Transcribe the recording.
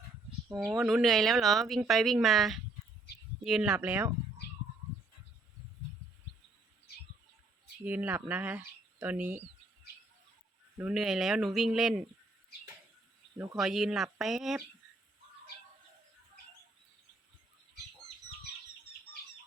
โอ้หนูเหนื่อยแล้วเหรอ วิ่งไปวิ่งมา ยืนหลับแล้ว ยืนหลับนะคะ ตอนนี้ หนูเหนื่อยแล้ว หนูวิ่งเล่น หนูขอยืนหลับแป๊บ